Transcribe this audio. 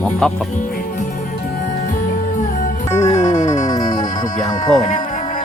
หมอก๊อกครับ โอ้ ทุกอย่างพร้อม